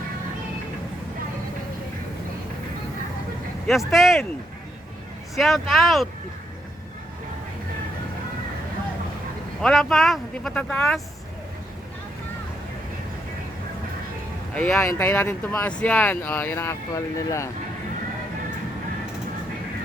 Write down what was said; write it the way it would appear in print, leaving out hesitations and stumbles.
Justin! Shout out! Wala pa? Hindi pa tataas? Ayan, hintayin natin tumaas yan. Oh, yan ang actual nila.